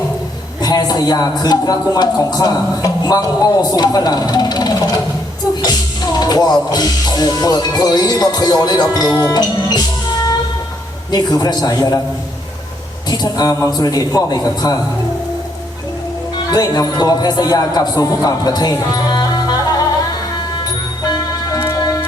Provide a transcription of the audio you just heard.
แพรสยาคือพระกุมารของข้า มังโอสุพนา ความจริงถูกเปิดเผยให้มังคยอได้รับรู้ นี่คือพระฉายาลักษณ์ที่ท่านอามังสุรเดชมอบให้กับข้า ด้วยนำตัวแพรสยากลับสู่ผู้การประเทศ